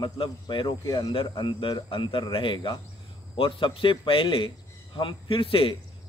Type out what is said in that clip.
मतलब पैरों के अंदर अंदर अंतर रहेगा। और सबसे पहले हम फिर से